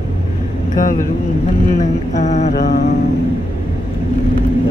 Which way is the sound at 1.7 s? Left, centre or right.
Left.